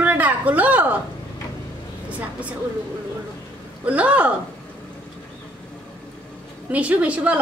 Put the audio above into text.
ডাক উলো। উলু উলু উলু উলু। মিশু মিশু বলো।